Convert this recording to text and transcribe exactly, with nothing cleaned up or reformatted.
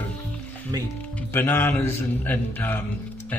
Meat. Bananas and and um,